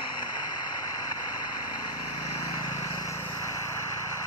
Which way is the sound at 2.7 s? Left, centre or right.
Left.